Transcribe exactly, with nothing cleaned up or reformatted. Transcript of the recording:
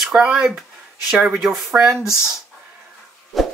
Subscribe, share with your friends.